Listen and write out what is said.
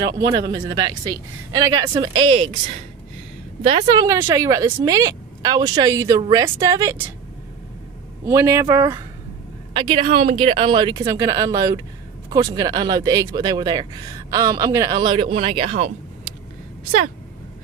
One of them is in the back seat. And I got some eggs. That's what I'm going to show you right this minute. I will show you the rest of it whenever I get it home and get it unloaded, because I'm going to unload. Of course, I'm going to unload the eggs, but they were there. I'm going to unload it when I get home. So,